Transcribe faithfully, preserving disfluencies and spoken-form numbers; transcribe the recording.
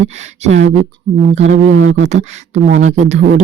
স্বাভাবিক মন খারাপই হওয়ার কথা। তো মনাকে ধরে।